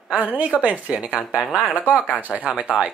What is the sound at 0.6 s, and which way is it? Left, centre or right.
Speech, right.